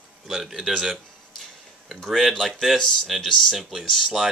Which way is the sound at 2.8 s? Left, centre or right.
Centre.